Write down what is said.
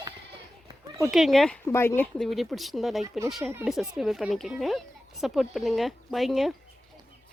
ஓகேங்க, பாய்ங்க. இந்த வீடியோ பிடிச்சிருந்தா லைக் பண்ணி, ஷேர் பண்ணி, சப்ஸ்கிரைப் பண்ணிக்கோங்க. சப்போர்ட் பண்ணுங்கள். பாய்ங்க.